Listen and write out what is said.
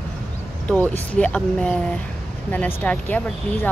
तो इसलिए अब मैंने स्टार्ट किया। But please.